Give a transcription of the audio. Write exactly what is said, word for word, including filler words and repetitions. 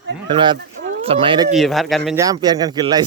เพิ่นว่าสมัยตะกี้พัดกันเป็นย่ามเปลี่ยนกันขึ้นไล่